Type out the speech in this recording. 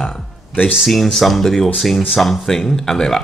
They've seen somebody or seen something and they're like,